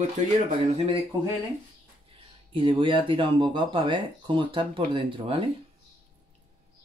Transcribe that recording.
Puesto hielo para que no se me descongele y le voy a tirar un bocado para ver cómo están por dentro, ¿vale?